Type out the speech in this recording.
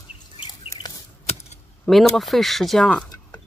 没那么费时间了。